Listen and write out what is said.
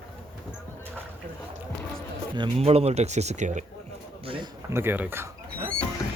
നമ്മളും ഒരു ടെക്സ്റ്റൈൽസ് കയറി, ഒന്ന് കയറിയേക്കാം.